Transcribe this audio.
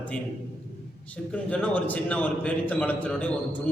ஷிக்குன்னு சொன்னால் ஒரு சின்ன ஒரு பேரித்த மலத்தினுடைய ஒரு துண்டு.